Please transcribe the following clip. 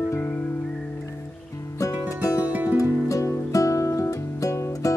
(no speech)